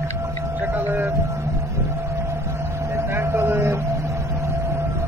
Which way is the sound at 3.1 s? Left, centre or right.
Right.